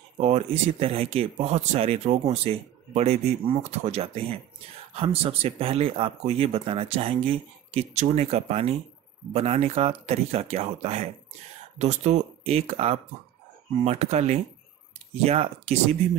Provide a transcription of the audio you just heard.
और इसी तरह के बहुत सारे रोगों से बड़े भी मुक्त हो जाते हैं। हम सबसे पहले आपको ये बताना चाहेंगे कि चूने का पानी बनाने का तरीका क्या होता है। दोस्तों, एक आप मटका लें या किसी भी।